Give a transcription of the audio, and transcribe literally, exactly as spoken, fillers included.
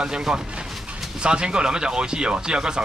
三千块，三千块，人欲食乌鱼子的无？这个阁送。